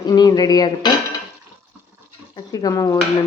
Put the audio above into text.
ಇನ್ನೇನು ರೆಡಿ ಆಗುತ್ತೆ. ಹಸಿ ಘಮ ಹೋದ.